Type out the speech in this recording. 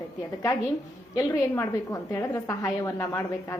ಅದಕ್ಕಾಗಿ ಎಲ್ಲರೂ ಏನು ಮಾಡಬೇಕು ಅಂತ ಹೇಳಿದ್ರೆ ಸಹಾಯವನ್ನ ಮಾಡಬೇಕಾದ.